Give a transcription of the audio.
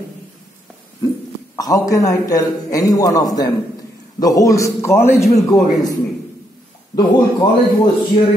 How can I tell any one of them? The whole college will go against me. The whole college was cheering.